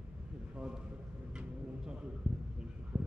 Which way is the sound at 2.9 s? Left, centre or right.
Centre.